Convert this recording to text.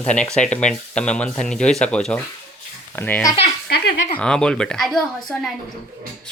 મંથન એક્સાઇટમેન્ટ તમે મંથનની જોઈ શકો છો. અને કાકા, કાકા, કાકા. હા, બોલ બેટા. આ જો સોનાની.